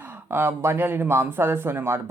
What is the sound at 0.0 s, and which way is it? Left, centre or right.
Speech, right.